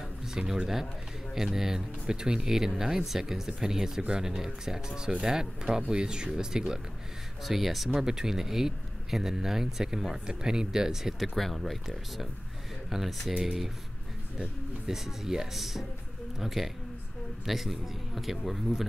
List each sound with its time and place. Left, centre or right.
0.3 s speech: centre
7.4 s speech: centre
8.0 s speech: centre
11.3 s speech: centre
14.9 s speech: centre